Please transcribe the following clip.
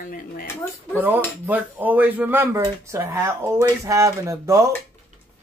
With. But always remember to always have an adult.